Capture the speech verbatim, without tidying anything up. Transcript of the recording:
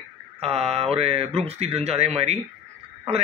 ஒரு குரூப் சுற்றிட்டு இருந்துச்சு அதே மாதிரி. ஆனால்.